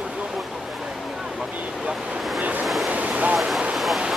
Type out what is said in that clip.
Famiglia.